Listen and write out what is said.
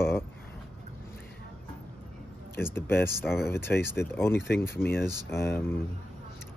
Is the best I've ever tasted. The only thing for me is